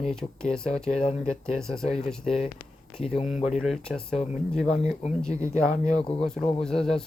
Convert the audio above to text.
주께서 제단 곁에 서서 이르시되 기둥머리를 쳐서 문지방이 움직이게 하며 그것으로 부서져서.